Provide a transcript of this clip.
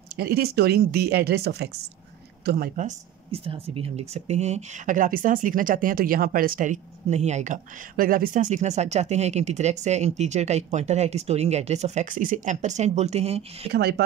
And it is storing the address of x। तो हमारे पास इस तरह से भी हम लिख सकते हैं। अगर आप इस तरह से लिखना चाहते हैं तो यहाँ पर एस्टेरिक नहीं आएगा, और अगर आप इस तरह से लिखना चाहते हैं, एक इंटीजर एक्स है, इंटीजर का एक पॉइंटर है, it is storing address of x, इसे एम्परसेंड बोलते हैं। एक हमारे पास।